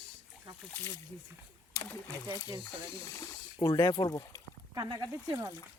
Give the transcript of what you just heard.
কাপড় চোপড় ভিজে। উল্টায় পড়বো। কান্নাকাটির চেয়ে ভালো।